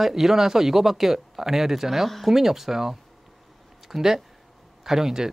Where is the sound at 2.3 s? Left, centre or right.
Centre.